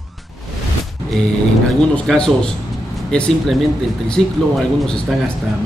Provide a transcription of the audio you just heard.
En algunos casos es simplemente el triciclo, algunos están hasta